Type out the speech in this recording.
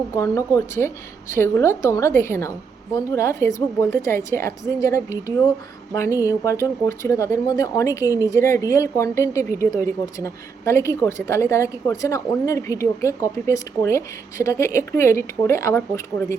গণ্য করছে, সেগুলো তোমরা দেখে নাও। বন্ধুরা, ফেসবুক বলতে চাইছে এতদিন যারা ভিডিও বানিয়ে উপার্জন করছিল তাদের মধ্যে অনেকেই নিজেরা রিয়েল কন্টেন্টে ভিডিও তৈরি করছে না। তাহলে কি করছে? তাহলে তারা কি করছে না, অন্যের ভিডিওকে কপি পেস্ট করে সেটাকে একটু এডিট করে আবার পোস্ট করে দিচ্ছে।